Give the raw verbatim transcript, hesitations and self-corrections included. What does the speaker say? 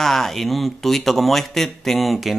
En un tubito como este, ten, que